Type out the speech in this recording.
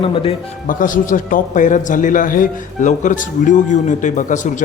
मध्ये बकासूरचा टॉप पायऱ्यात झालेला आहे. लवकरच व्हिडिओ घेऊन येतोय बकासूरच्या.